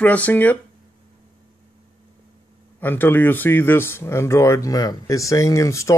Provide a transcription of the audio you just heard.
Pressing it until you see this AndroidMan. It's saying install.